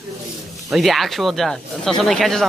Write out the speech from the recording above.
Like the actual death. Until something catches on.